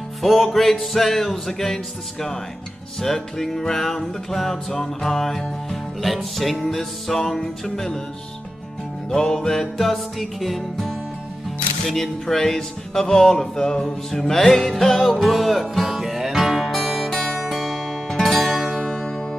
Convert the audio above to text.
Four great sails against the sky, circling round the clouds on high. Let's sing this song to millers and all their dusty kin, sing in praise of all of those who made her work again.